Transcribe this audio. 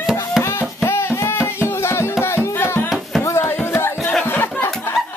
Yuda, Yuda, Yuda. Yuda, Yuda, Yuda.